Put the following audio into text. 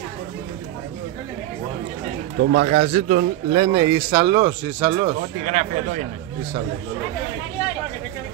Το μαγαζί τον λένε Ίσαλος, Ίσαλος. Ό,τι γράφει εδώ είναι. Ίσαλος.